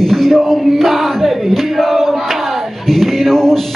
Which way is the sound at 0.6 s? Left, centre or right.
Centre.